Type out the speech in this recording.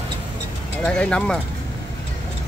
Ở đây năm mà.